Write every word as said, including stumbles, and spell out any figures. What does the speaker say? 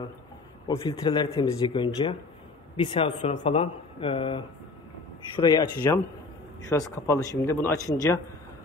O filtreleri temizleyecek önce. Bir saat sonra falan e, şurayı açacağım. Şurası kapalı şimdi. Bunu açınca.